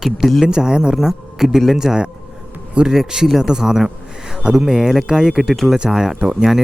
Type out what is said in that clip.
കിടിലൻ ചായ എന്ന് പറഞ്ഞാൽ കിടിലൻ ചായ, ഒരു രക്ഷയില്ലാത്ത സാധനം. അതും ഏലക്കായ ഇട്ടിട്ടുള്ള ചായ കേട്ടോ. ഞാൻ.